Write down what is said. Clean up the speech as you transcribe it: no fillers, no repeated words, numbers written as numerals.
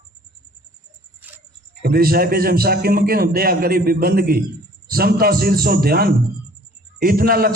કબીર સાહેબે જેમ સાખીમાં કીધું, દયા, ગરીબી, બંદગી, ક્ષમતા, શીલ, સો ધ્યાન, ઇતના.